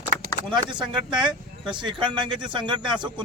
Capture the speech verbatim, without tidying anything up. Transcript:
कुणाची संघटना आहे? तर श्रीकांत डांगेची संघटना आहे असं.